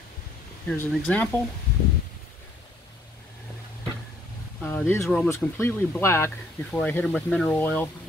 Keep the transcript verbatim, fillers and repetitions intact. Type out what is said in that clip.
Here's an example. Uh, these were almost completely black before I hit them with mineral oil.